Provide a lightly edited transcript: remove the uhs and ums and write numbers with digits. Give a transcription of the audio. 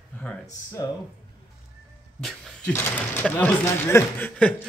All right, so that was not great.